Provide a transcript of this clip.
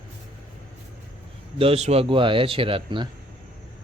10 વાગવા આવ્યા છે રાતના.